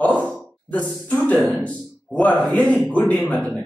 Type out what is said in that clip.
of the students who are really good in mathematics.